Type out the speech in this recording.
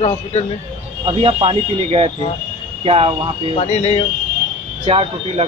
Hospital में। अभी आप पानी पीने गए थे, क्या वहाँ पे पानी नहीं हो? चार टोटी लगा।